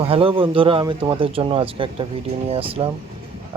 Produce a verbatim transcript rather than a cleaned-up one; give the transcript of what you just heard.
Hello বন্ধুরা, আমি তোমাদের জন্য আজকে একটা ভিডিও নিয়ে আসলাম।